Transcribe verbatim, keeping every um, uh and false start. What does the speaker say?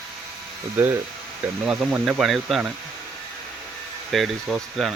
ഇത് രണ്ട് മാസം മുന്നേ പണിയെടുത്താണ്. ലേഡീസ് ഹോസ്റ്റലാണ്.